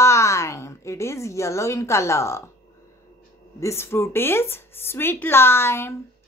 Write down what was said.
Lime. It is yellow in color. This fruit is sweet lime.